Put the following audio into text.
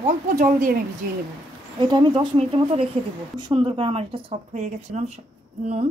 অল্প জল দিয়ে আমি ভিজিয়ে নেব। এটা আমি 10 মিনিটের মতো রেখে দেবো। খুব সুন্দর করে আমার এটা সফট হয়ে গেছে। নুন।